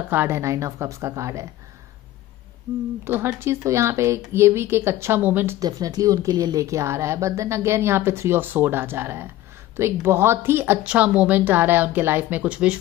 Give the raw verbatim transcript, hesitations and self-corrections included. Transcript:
Card है, nine of cups का card है। तो हर चीज़ तो यहाँ पे ये वीक एक अच्छा मोमेंट डेफिनेटली उनके लिए लेके आ रहा है, but then again यहाँ पे three of sword आ जा रहा है, तो एक बहुत ही अच्छा मोमेंट आ रहा है उनके लाइफ में, कुछ विश।